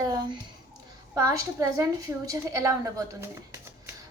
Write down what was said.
Past, present, future ఎలా ఉండబోతుంది?